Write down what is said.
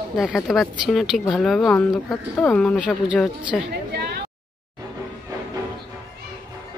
দেখাতে পাচ্ছি না ঠিক ভালোভাবে, অন্ধকার তো। মনসা পুজো হচ্ছে।